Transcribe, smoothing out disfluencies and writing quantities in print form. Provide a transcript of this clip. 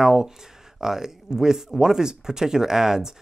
Now, with one of his particular ads,